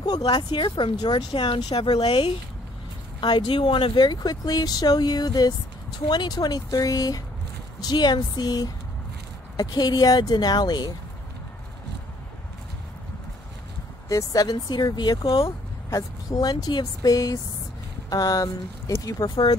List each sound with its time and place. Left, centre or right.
0.0 s speech: left
3.2 s speech: left
7.8 s speech: left
14.0 s speech: left
15.9 s speech: left